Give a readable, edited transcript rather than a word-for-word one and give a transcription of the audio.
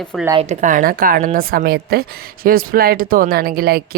ഫുള്ളായിട്ട് കാണുന്ന സമയത്ത് യൂസ്ഫുള്ളായിട്ട് തോന്നുകയാണെങ്കിൽ ലൈക്ക്.